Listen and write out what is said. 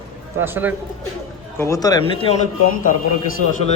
তো আসলে কবুতর এমনিতেই অনেক কম, তারপরেও কিছু আসলে।